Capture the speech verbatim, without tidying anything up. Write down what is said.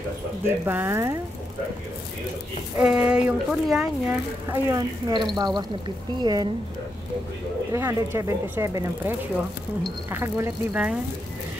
Diba? Eh, yung tulya niya, ayun, merong bawas na fifty yen. three hundred seventy-seven ang presyo. Kakagulat, diba?